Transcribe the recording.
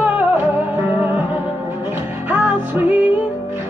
How sweet.